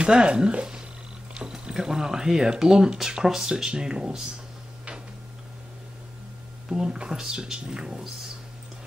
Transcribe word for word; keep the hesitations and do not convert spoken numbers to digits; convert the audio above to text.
Then I get one out here, blunt cross stitch needles. Blunt cross stitch needles.